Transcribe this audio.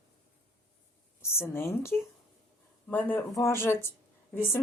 Синенькі в мене важать.